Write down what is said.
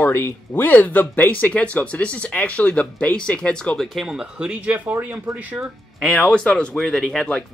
Hardy with the basic head sculpt. So this is actually the basic head sculpt that came on the hoodie Jeff Hardy, I'm pretty sure. And I always thought it was weird that he had like